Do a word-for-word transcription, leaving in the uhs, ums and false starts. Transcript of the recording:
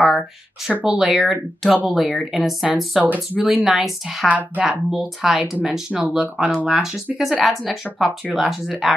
Are triple layered, double layered in a sense. So it's really nice to have that multi-dimensional look on a lash just because it adds an extra pop to your lashes. It